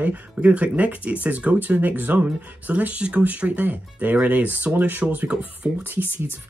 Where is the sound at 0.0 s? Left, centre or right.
Right.